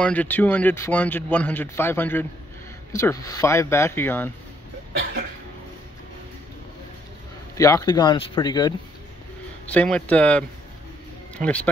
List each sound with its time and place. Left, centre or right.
0.0 s speech: centre
7.5 s speech: centre
9.7 s speech: centre